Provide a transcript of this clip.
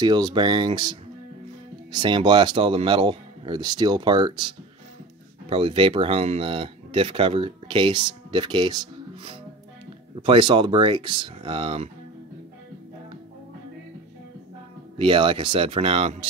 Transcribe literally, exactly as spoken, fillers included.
Seals, bearings, sandblast all the metal or the steel parts, probably vapor hone the diff cover case, diff case, replace all the brakes. Um, yeah, like I said, for now, I'm just